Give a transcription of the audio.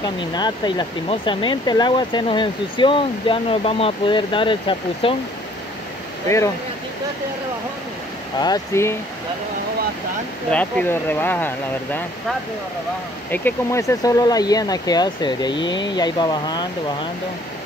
Caminata y lastimosamente el agua se nos ensució, ya no vamos a poder dar el chapuzón, pero ah, sí, Ya rebajó bastante. Rápido rebaja, la verdad. Rápido rebaja. Es que como ese es solo la llena que hace, de allí ya iba bajando, bajando.